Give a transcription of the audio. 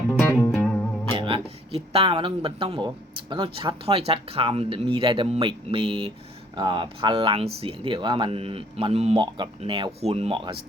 เนี่ยเห็นไหมกีตาร์มันต้องแบบว่ามันต้องชัดถ้อยชัดคำมี dynamic มี พลังเสียงที่แบบว่ามันเหมาะกับแนวคุณเหมาะกับ